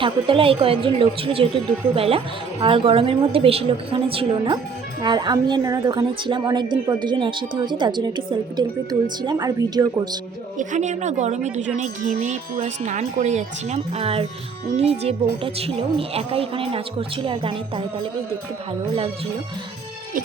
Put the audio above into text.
ঠাকুরতলায় এই কয়েকজন লোক ছিল, যেহেতু দুপুরবেলা আর গরমের মধ্যে বেশি লোক এখানে ছিল না। আর আমি আর ননদ ওখানে ছিলাম, অনেকদিন পর দুজন একসাথে হয়েছে, তার জন্য একটু সেলফি টেলফি তুলছিলাম আর ভিডিও করছি। এখানে আমরা গরমে দুজনে ঘেমে পুরো স্নান করে যাচ্ছিলাম। আর উনি যে বউটা ছিল উনি একাই এখানে নাচ করছিল আর গানের তালে তালে বেশ দেখতে ভালোও লাগছিল।